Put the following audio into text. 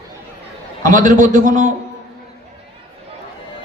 আমাদের মধ্যে কোনো।